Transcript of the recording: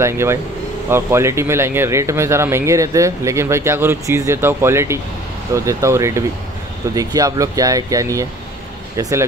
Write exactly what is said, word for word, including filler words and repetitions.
लाएंगे भाई और क्वालिटी में लाएंगे। रेट में ज़रा महंगे रहते हैं, लेकिन भाई क्या करूँ, चीज़ देता हूँ क्वालिटी तो देता हूँ रेट भी। तो देखिए आप लोग क्या है क्या नहीं है, कैसे लगे।